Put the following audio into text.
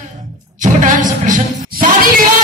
छोटा सा प्रश्न, शादी विवाह।